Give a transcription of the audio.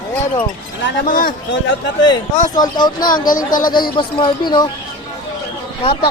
Ayan o. Wala na mga Sold out na to eh. Oh, sold out na. Ang galing talaga yung Boss Marvin, oh. Napak.